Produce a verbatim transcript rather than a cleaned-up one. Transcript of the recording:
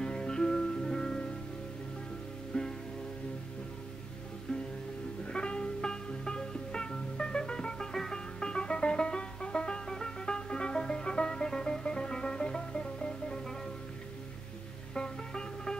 (no speech)